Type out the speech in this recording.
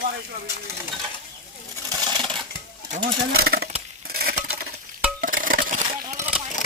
তোমার।